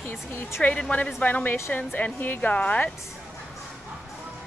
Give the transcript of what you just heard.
He traded one of his Vinylmations and he got